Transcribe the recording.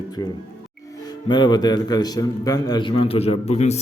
Bekliyorum. Merhaba değerli kardeşlerim. Ben Ercüment Hoca. Bugün